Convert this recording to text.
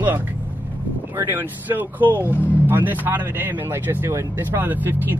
Look, we're doing so cool on this hot of a day. I mean, like just doing, this is probably the 15th